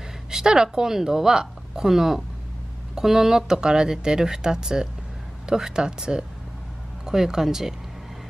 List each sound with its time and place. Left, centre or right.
0.3 s speech: centre